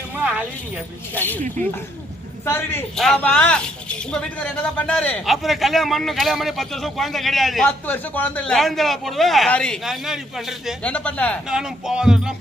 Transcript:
அழியுங்க. சரிடி. ஆமா, உங்க வீட்டுக்காரர் என்னதான் பண்ணாரு? அப்புறம் கல்யாணம் பண்ணணும். கல்யாணம் பண்ணி 10 வருஷம் குழந்தை கிடையாது. 10 வருஷம் குழந்தை இல்ல. குழந்தை போடுவேன். சரி. நான் என்ன பண்றது? என்ன பண்ண? நானும் போவாதெல்லாம்.